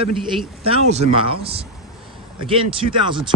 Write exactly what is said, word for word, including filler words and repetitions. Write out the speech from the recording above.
seventy-eight thousand miles. Again, two thousand